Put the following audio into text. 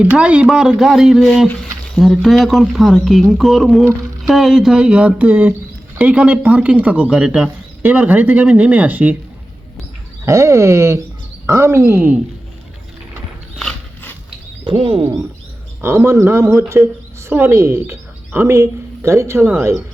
Driver গাড়ি রে, গাড়িটা এখন পার্কিং করবো এই জায়গাতে। এইখানে পার্কিং থাকুক গাড়িটা। এবার গাড়ি থেকে আমি নেমে আসি। হ্যাঁ, আমি আমার নাম হচ্ছে সনিক, আমি গাড়ি চালাই।